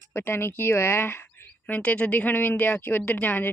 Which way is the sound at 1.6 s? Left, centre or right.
Left.